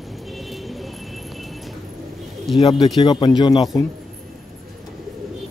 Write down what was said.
ये आप देखिएगा पंजे और नाखून।